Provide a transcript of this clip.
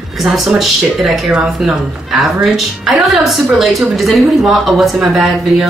Because I have so much shit that I carry around with me on average. I know that I'm super late to it, but does anybody want a what's in my bag video?